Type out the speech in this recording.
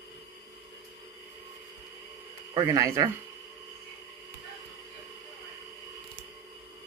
organizer.